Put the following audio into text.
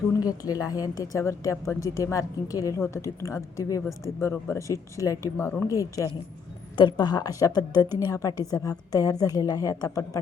ठेवून घेतलेला आहे आणि त्याच्यावरती आपण जिथे मार्किंग केलेलं होतं तिथून अगदी व्यवस्थित बरोबर अशी शिलाई टीप मारून घ्यायची आहे. तर पहा, अशा पद्धतीने हा पाठीचा भाग तयार झालेला आहे. आता आपण